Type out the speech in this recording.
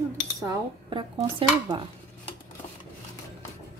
Do sal para conservar.